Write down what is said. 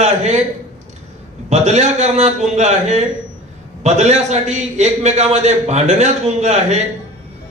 आहे, बदल्या करण्यात गुंग आहे, बदल्यासाठी एकमेकामध्ये भांडण्यात गुंग आहे.